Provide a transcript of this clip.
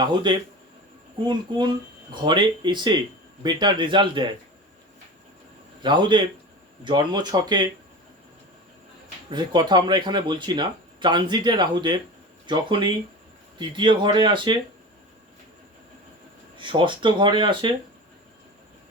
রাহুদেব কোন কোন ঘরে এসে বেটার রেজাল্ট দেয়? রাহুদেব জন্মছকে কথা আমরা এখানে বলছি না, ট্রানজিটে রাহুদেব যখনই তৃতীয় ঘরে আসে, ষষ্ঠ ঘরে আসে,